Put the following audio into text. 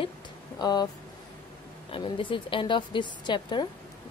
Of, I mean, this is end of this chapter.